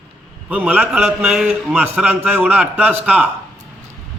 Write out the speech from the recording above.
पण मला कळत नाही, मास्तरांचा एवढा अट्टाहास का?